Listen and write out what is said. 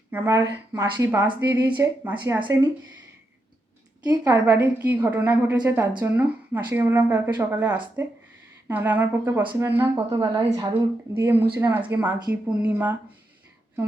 আবার মাসি বাস দিয়ে দিয়েছে, মাসি আসেনি। কী কার বাড়ির কী ঘটনা ঘটেছে তার জন্য মাসিকে বললাম কালকে সকালে আসতে, নাহলে আমার পক্ষে পসিবল না। কত বেলায় ঝাড়ু দিয়ে মুছলাম। আজকে মাঘী পূর্ণিমা।